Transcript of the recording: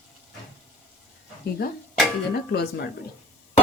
ಈಗ ಇದನ್ನು ಕ್ಲೋಸ್ ಮಾಡಿಬಿಡಿ.